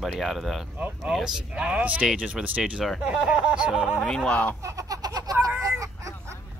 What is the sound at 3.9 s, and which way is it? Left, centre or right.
Speech, centre.